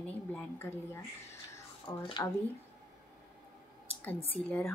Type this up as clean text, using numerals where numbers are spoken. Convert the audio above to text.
मैंने ब्लेंड कर लिया और अभी कंसीलर।